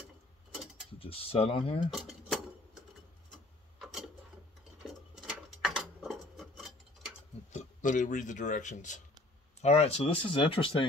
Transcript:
Is it just set on here? Let me read the directions. All right, so this is interesting.